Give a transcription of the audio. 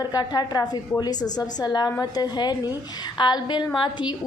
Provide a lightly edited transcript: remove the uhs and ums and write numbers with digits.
Sabarkantha traffic police sub સલામત હૈની આલબેલમાંથી.